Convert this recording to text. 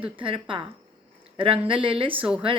दुतर्फा रंगलेले सोहळे.